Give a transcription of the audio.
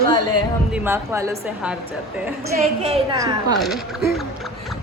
वाले हम दिमाग वालों से हार जाते हैं।